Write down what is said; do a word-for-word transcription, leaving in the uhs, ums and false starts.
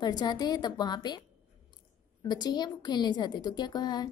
पर जाते हैं तब वहाँ पे बच्चे हैं वो खेलने जाते हैं। तो क्या कहा है?